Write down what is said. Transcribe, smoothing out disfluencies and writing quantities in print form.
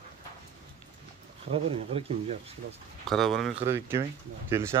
41 ming, 42 ming deyapmiz kilosi. 41 ming, 42 ming. Kelishamiz.